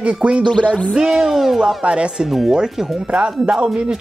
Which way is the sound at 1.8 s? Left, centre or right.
Right.